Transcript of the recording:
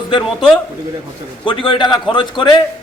মতো কোটি কোটি টাকা খরচ করে।